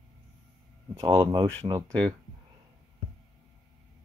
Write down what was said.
It's all emotional too.